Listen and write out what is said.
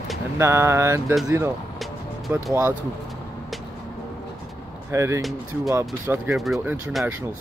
እና እንደዚህ ነው በጠዋቱ heading to Bisrat Gabriel International.